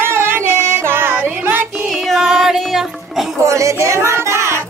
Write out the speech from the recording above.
भने घरिमा किवाडिया। खोले दे माता।